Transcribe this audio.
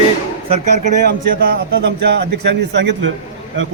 सरकारकडे आमचे आताच आमच्या अध्यक्षांनी सांगितलं.